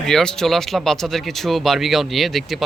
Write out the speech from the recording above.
Viewers, চলে আসলাম বাচ্চাদের কিছু বারবি গাউন নিয়ে। দেখতে।